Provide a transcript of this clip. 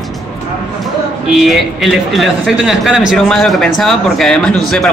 Y los efectos en escala me sirvieron más de lo que pensaba, porque además los usé para